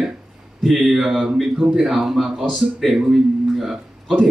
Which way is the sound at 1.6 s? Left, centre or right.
Centre.